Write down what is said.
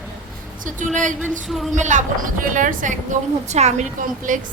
So চলে আসবেন শোরুমে, লাবণ্য জুয়েলার্স, একদম হচ্ছে আমির কমপ্লেক্স।